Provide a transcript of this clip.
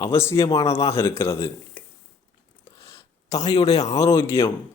அவசியமானதாக இருக்கிறது. தாயுடைய ஆரோக்கியம்.